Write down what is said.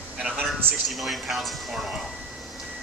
And 160 million pounds of corn oil.